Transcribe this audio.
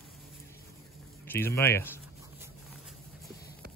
She's a mess.